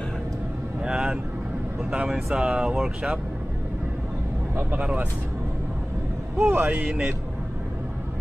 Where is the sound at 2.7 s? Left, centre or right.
Centre.